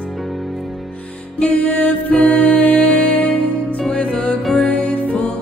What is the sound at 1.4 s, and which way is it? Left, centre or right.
Music, left.